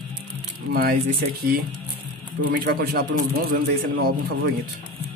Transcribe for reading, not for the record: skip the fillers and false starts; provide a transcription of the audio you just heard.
Mas esse aqui provavelmente vai continuar por uns bons anos aí sendo meu álbum favorito.